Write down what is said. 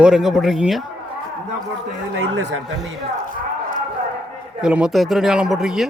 போர் எங்கே போட்டிருக்கீங்க? இந்த போட்டு இதில் இல்லை சார், தண்ணி இல்லை. இதில் மொத்தம் எத்தனை அடி ஆழம் போட்டிருக்கீங்க?